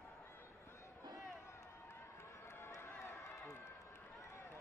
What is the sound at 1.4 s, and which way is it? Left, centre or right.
Run, left.